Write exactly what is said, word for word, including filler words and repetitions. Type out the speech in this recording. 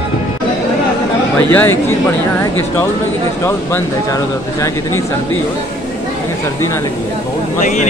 भैया एक चीज़ बढ़िया है गेस्ट हाउस में कि गेस्ट हाउस बंद है चारों तरफ से, चाहे जितनी सर्दी हो लेकिन सर्दी ना लगी है, बहुत मस्त है।